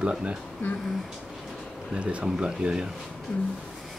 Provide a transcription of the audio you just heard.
Blood there. There's some blood here, yeah.